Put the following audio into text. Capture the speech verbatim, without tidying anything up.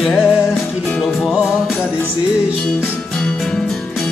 Mulher que lhe provoca desejos.